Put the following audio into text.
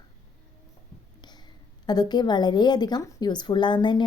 അതൊക്കെ വളരെയധികം യൂസ്ഫുള്ളാകുന്ന തന്നെയാണ്.